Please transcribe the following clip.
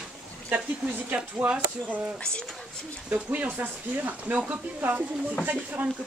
Ta petite musique à toi sur. Donc oui, on s'inspire, mais on copie pas. C'est très différent de copier.